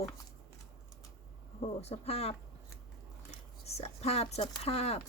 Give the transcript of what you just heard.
โอ้โห สภาพ สภาพ สภาพ